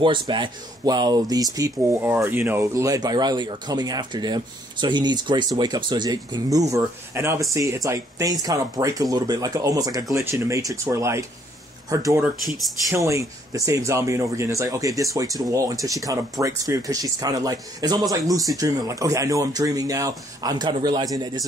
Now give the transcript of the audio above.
Horseback while these people are, you know, led by Riley, are coming after them. So he needs Grace to wake up so they can move her. And obviously it's like things kind of break a little bit, like almost like a glitch in the Matrix where like her daughter keeps killing the same zombie and over again. It's like, okay, this way to the wall until she kind of breaks free, because she's kind of like, it's almost like lucid dreaming. Like, okay, I know I'm dreaming now. I'm kind of realizing that this